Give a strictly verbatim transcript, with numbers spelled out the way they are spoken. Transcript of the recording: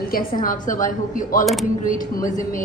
कैसे हैं आप सब? I hope you all are doing great, मज़े में।